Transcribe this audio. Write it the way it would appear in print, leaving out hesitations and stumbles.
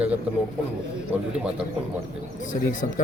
ಆಗತ್ತೆ ನೋಡ್ಕೊಂಡು ಅವ್ರ ಜೊತೆ ಮಾತಾಡ್ಕೊಂಡು ಮಾಡ್ತೀವಿ. ಸರ್, ಈಗ ಸತ್ಕಾರ.